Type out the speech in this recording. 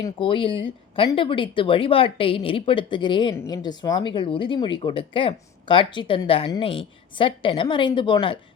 கோயில் கண்டுபிடித்து வழிபாட்டை நெறிப்படுத்துகிறேன் என்று சுவாமிகள் உறுதிமொழி கொடுக்க காட்சி தந்த அன்னை சட்டென மறைந்து போனாள்.